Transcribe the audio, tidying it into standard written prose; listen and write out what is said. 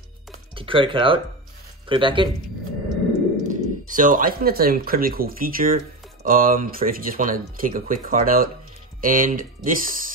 Take credit card out, put it back in. So I think that's an incredibly cool feature for if you just want to take a quick card out. And this